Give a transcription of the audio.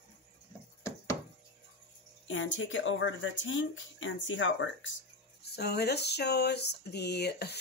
And take it over to the tank and see how it works. So this shows the